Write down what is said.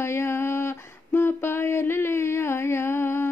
आया, माँ पायल ले आया।